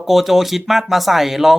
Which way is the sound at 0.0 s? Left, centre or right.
Centre.